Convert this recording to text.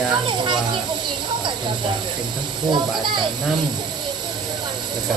อย่าง เพราะว่าเพิ่นก็เป็นทั้งครูบาอาจารย์นำ แล้วก็